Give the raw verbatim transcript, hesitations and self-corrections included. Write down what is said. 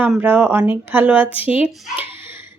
আমরাও অনেক ভালো আছি।